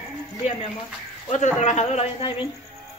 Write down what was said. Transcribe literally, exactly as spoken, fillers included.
Día, mi amor. Otra trabajadora, ven, ahí, ven.